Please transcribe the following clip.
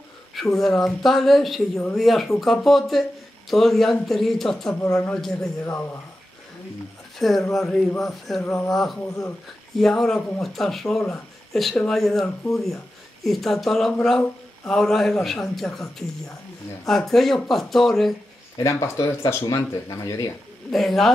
Sus delantales, si llovía su capote, todo el día enterito hasta por la noche que llegaba. Cerro arriba, cerro abajo, cerro. Y ahora como está sola ese valle de Alcudia y está todo alambrado, ahora es la Sancha Castilla. Aquellos pastores... Eran pastores trashumantes, la mayoría.